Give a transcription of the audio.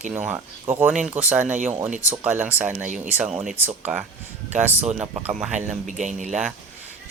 Kinuha. Kukunin ko sana yung Onitsuka lang sana, yung isang Onitsuka. Kaso napakamahal ng bigay nila.